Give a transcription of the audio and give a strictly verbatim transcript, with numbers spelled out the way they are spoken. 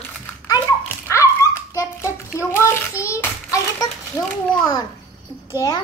I don't, I don't get the teal one. See, I get the teal one again.